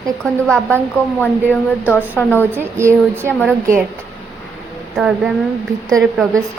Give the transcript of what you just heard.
ଦେଖନ୍ତୁ, ବାବାଙ୍କ ମନ୍ଦିରଙ୍କ ଦର୍ଶନ ହେଉଛି। ଇଏ ହେଉଛି ଆମର ଗେଟ୍। ତ ଏବେ ଆମେ ଭିତରେ ପ୍ରବେଶ।